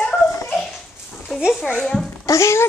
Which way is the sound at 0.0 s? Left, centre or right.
Centre.